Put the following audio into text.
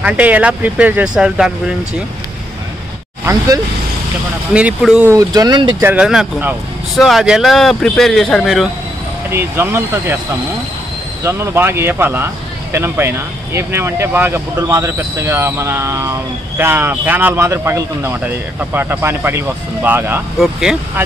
అంటే ఎలా ప్రిపేర్ చేస్తారు దాని గురించి. అంకుల్, మీరు ఇప్పుడు జొన్నుండి ఇచ్చారు కదా నాకు, సో అది ఎలా ప్రిపేర్ చేశారు మీరు? అది జొన్నలతో చేస్తాము. జొన్నలు బాగా ఏపాలా పెనం పైన. ఏపినామంటే బాగా బుడ్డలు మాదిరి పెద్దగా మన ప్యానాల మాదిరి పగులుతుంది అన్నమాట. అది టపా టపా అని పగిలి వస్తుంది బాగా. ఓకే.